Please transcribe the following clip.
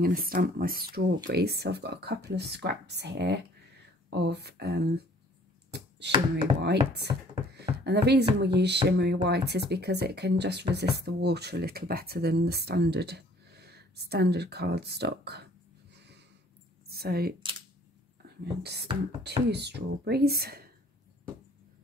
I'm going to stamp my strawberries. So I've got a couple of scraps here of shimmery white. And the reason we use shimmery white is because it can just resist the water a little better than the standard cardstock. So I'm going to stamp two strawberries.